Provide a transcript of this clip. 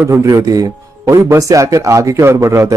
ढूंढ रही होती है। वही बस से आकर आगे की ओर बढ़ रहा होता है।